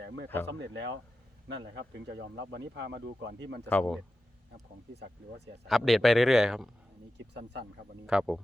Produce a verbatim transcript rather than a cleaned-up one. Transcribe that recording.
แต่เมื่อเขาสำเร็จแล้วนั่นแหละครับ ถึงจะยอมรับวันนี้พามาดูก่อนที่มันจะ ครับผม สำเร็จนะครับของพี่ศักดิ์หรือว่าเสียศักดิ์ อัปเดตไปเรื่อยๆครับ อันนี้คลิปสั้นๆครับวันนี้ ครับผม